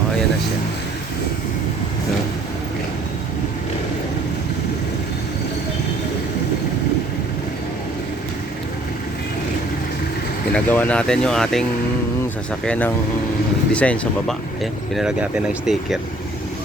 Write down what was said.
Ayan na siya. No? Pinagawa natin yung ating sasakyan ng design sa baba. Ayan, pinalagyan natin ng sticker.